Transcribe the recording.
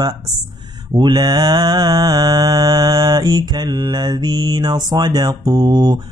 بأس أولئك الذين صدقوا.